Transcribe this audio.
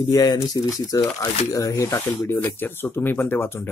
CBI आणि सीव्हीसीचं हे टाकेल video lecture, so तुम्ही पण ते वाचून ठेवा.